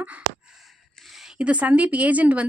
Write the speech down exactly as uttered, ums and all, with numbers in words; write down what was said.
இது சந்தீப் ஏஜென்ட் வந்து.